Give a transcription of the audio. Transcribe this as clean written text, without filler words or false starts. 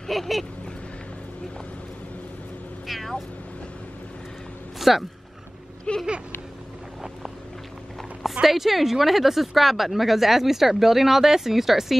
Ow. So, stay tuned. You want to hit the subscribe button because as we start building all this and you start seeing